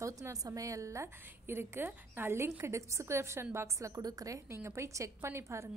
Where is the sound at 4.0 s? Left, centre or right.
Right.